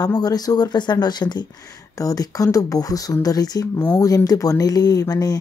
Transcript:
ଆମ ଘରେ sugar patient ଅଛନ୍ତି। ତ ଦେଖନ୍ତୁ, ବହୁତ ସୁନ୍ଦର ହେଇଛି। ମୁଁ ଯେମିତି ବନେଇଲି ମାନେ।